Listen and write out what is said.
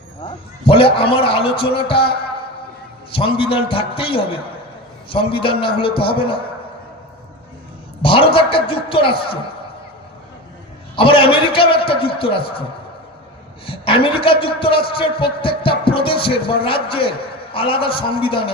ফলে আমার আলোচনাটা সংবিধান থাকতেই হবে, সংবিধান না হলে তো হবে না। ভারত একটা যুক্তরাষ্ট্র, আবার আমেরিকাও একটা যুক্তরাষ্ট্র। আমেরিকা যুক্তরাষ্ট্রের প্রত্যেকটা প্রদেশের বা রাজ্যের আলাদা সংবিধান।